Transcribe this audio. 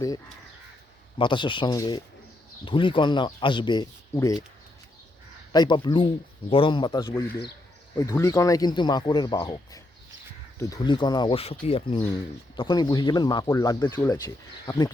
বাতাসের সঙ্গে ধূলিকণা আসবে উড়ে, টাইপ অফ লু, গরম বাতাস বইবে। ওই ধূলিকণায় কিন্তু মাকড়ের বাহক। তো ধূলিকণা অবশ্যই আপনি তখনই বুঝে যাবেন মাকড় লাগতে চলেছে। আপনি।